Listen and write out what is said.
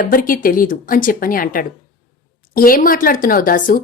ఎవ్వరికీ తెలీదు అని చెప్పని అంటాడు. ఏం మాట్లాడుతున్నావు దాసు?